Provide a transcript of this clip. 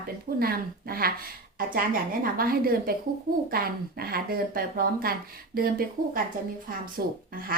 เป็นผู้นำนะคะ อาจารย์อยากแนะนำว่าให้เดินไปคู่ๆกันนะคะ เดินไปพร้อมกัน เดินไปคู่กันจะมีความสุขนะคะ